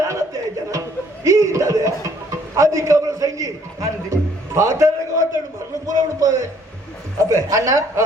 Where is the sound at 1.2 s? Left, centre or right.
Right.